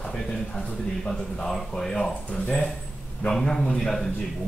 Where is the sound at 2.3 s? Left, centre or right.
Left.